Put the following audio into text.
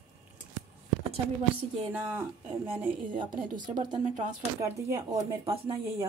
अच्छा व्यूअर्स, ये ना मैंने अपने दूसरे बर्तन में ट्रांसफ़र कर दिया और मेरे पास ना ये।